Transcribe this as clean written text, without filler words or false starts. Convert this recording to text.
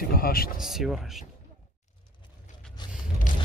38. 38.